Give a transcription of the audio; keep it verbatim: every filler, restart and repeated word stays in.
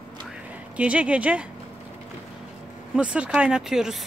Gece gece mısır kaynatıyoruz.